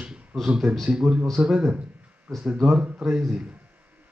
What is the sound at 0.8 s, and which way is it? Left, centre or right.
Speech, centre.